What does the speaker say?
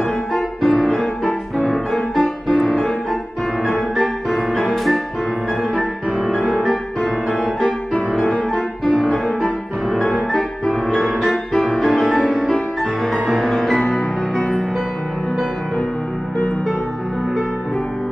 (no speech)